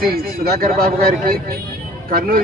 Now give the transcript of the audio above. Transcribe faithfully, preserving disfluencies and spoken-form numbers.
సుధాకర్ బాబు గారికి, కర్నూలు.